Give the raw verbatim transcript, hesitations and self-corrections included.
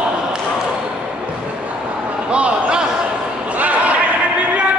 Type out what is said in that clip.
Oh, taas!